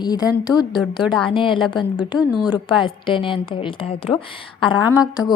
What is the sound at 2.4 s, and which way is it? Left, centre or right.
A woman's voice, centre.